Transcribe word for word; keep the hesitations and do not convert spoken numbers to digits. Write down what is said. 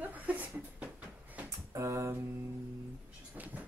Euh,